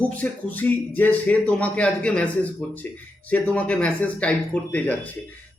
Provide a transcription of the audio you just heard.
খুব সে খুশি যে সে তোমাকে আজকে মেসেজ করছে, সে তোমাকে মেসেজ টাইপ করতে যাচ্ছে।